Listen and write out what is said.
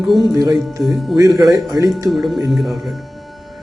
நிறைத்து உயிர்களை அழித்துவிடும் என்கிறார்கள்.